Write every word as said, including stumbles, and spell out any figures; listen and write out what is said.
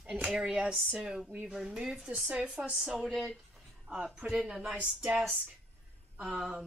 an area. So we removed the sofa, sold it, uh, put in a nice desk. Um,